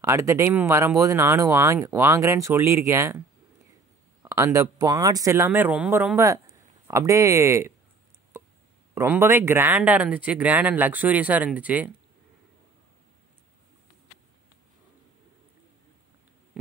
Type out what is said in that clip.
அடுத்த டைம் வரும்போது நானும் வாங்குறேன்னு சொல்லியிருக்கேன். அந்த பார்ட்ஸ் எல்லாமே ரொம்ப ரொம்ப அப்படியே ரொம்பவே கிராண்டாக இருந்துச்சு. கிராண்ட் அண்ட் லக்ஸூரியஸாக இருந்துச்சு.